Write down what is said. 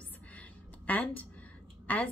And as